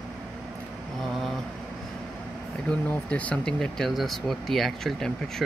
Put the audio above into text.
I don't know if there's something that tells us what the actual temperature